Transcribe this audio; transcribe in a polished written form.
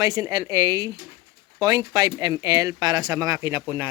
Mycin LA, 0.5 ml para sa mga kinapon natin.